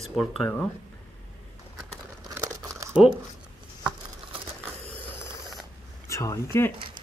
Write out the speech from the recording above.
뭘까요? 어? 자, 이게.